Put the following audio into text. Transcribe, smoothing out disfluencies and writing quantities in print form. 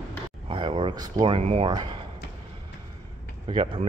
All right, we're exploring more. We got permission.